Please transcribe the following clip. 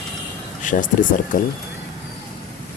Shastri circle.